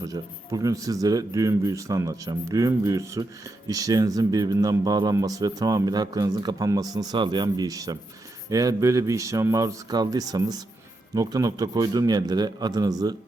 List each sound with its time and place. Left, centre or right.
0.0 s speech: centre